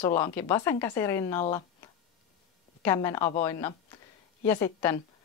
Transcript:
Sulla onkin vasen käsi rinnalla, kämmen avoinna ja sitten